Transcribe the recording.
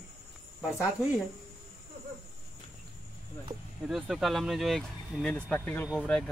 बरसात हुई है। ये दोस्तों कल हमने जो एक Indian spectacle cobra एक।